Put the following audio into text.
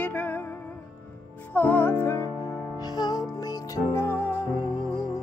Father, help me to know.